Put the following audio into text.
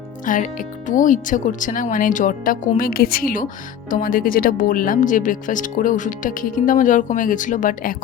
আর একটুও ইচ্ছা করছে না, মানে জ্বরটা কমে গেছিলো, তোমাদেরকে যেটা বললাম যে ব্রেকফাস্ট করে ওষুধটা খেয়ে কিন্তু আমার জ্বর কমে গেছিলো, বাট এখন।